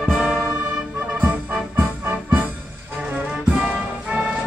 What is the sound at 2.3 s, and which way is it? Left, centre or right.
Music, right.